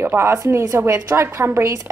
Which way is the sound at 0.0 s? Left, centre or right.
Right.